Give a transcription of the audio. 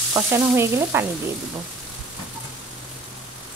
কষানো হয়ে গেলে পানি দিয়ে দিব।